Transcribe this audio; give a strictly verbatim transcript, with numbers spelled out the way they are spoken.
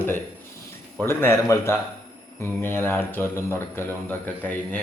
ഓള് നേരം വെളുത്ത ഇങ്ങനെ അടിച്ചോരലും തുടക്കലും ഇതൊക്കെ കഴിഞ്ഞ്.